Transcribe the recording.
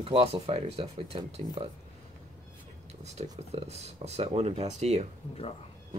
Colossal Fighter is definitely tempting, but I'll stick with this. I'll set one and pass to you. Draw.